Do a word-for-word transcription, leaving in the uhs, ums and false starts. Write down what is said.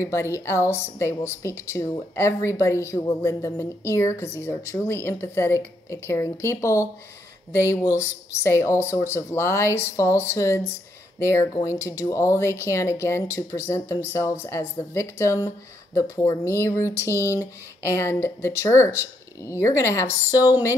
Everybody else. They will speak to everybody who will lend them an ear, because these are truly empathetic and caring people. They will say all sorts of lies, falsehoods. They are going to do all they can, again, to present themselves as the victim, the poor me routine, and the church. You're gonna have so many.